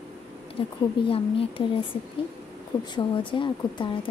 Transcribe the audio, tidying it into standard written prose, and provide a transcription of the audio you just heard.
এটা খুবই ইয়াম্মি একটা রেসিপি, খুব সহজে আর খুব তাড়াতাড়ি।